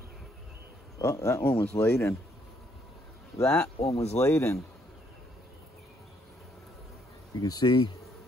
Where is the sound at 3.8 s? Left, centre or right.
Left.